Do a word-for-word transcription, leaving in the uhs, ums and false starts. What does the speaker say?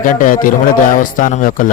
ఎందుకంటే తిరుమల దేవస్థానం యొక్క.